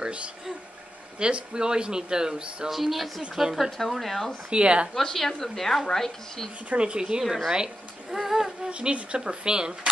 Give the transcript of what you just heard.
This, we always need those. So she needs to clip her toenails. Yeah. Well, she has them now, right? 'Cause she turned into a human, right? She needs to clip her fin.